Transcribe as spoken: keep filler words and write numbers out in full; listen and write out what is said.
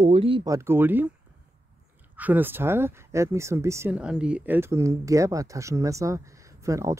Oldie but Goldie. Schönes Teil. Erinnert mich so ein bisschen an die älteren Gerber-Taschenmesser für ein Auto.